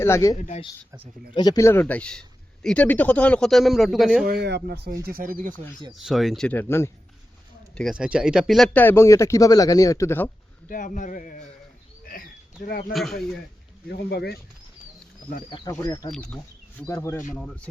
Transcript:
লাগে। ডাইস আছে পিলার। আচ্ছা, পিলারের ডাইস। এটার ভিতরে কত কত এমএম রড ঢুকানি হয়? আপনার 6 ইঞ্চি, চারিদিকে 6 ইঞ্চি আছে। 6 ইঞ্চি রেড না নি? ঠিক আছে। আচ্ছা, এটা পিলারটা এবং এটা কিভাবে লাগানি হয় একটু দেখাও। এটা আপনার একটা ইয়ে, এরকম ভাবে আপনার একটা করে একটা ঢুকবো, ঢুকার পরে মানে।